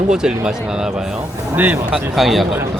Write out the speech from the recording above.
망고 젤리 맛이 나나 봐요. 네, 맞습니다. 향이 약간.